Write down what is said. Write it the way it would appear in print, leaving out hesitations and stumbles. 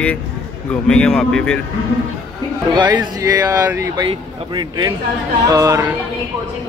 घूमेंगे वहाँ पे फिर। तो गाइस ये यार ये भाई अपनी ट्रेन और।